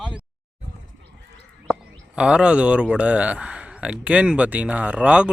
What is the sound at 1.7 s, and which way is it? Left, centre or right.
Speech, centre.